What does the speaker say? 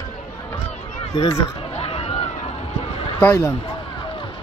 תראה איזה תאילנד.